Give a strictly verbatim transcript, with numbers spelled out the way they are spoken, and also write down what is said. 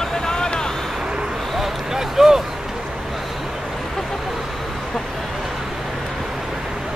¡Muchachos!